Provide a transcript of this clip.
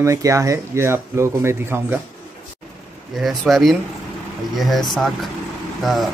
में क्या है ये आप लोगों को मैं दिखाऊंगा। यह है सोयाबीन, यह है साग का।